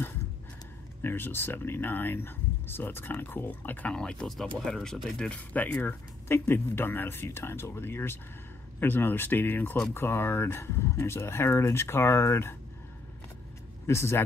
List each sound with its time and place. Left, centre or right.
1.0 s speech: left
3.9 s speech: centre
5.3 s speech: left
13.8 s speech: left